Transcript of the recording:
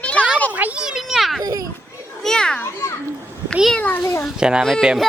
นี่เราผมขยี้เลยเนี่ย เนี่ย ขยี้เราเลยเหรอ ชนะไหมเปรม